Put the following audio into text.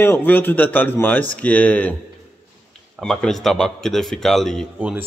Vem outros detalhes mais, que é a máquina de tabaco que deve ficar ali ou nesse